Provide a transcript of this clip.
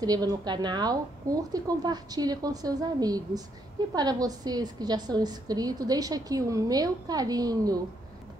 Inscreva no canal, curta e compartilhe com seus amigos. E para vocês que já são inscritos, deixa aqui o meu carinho.